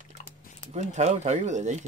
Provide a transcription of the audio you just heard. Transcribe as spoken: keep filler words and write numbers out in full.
I couldn't tell, tell you what the date.